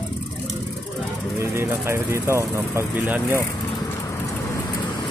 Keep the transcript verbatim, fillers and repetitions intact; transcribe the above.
Pumili lang kayo dito ng pagbilhan nyo.